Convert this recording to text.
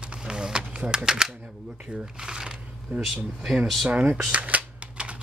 In fact, I can try and have a look here. There's some Panasonics.